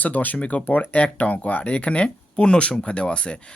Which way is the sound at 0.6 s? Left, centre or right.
Left.